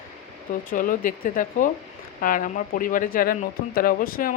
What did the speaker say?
তো চলো দেখতে থাকো। আর আমার পরিবারে যারা নতুন তারা অবশ্যই আমার